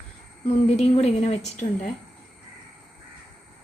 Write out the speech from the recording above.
മുന്തിരിയും കൂടി ഇങ്ങനെ വെച്ചിട്ടുണ്ട്.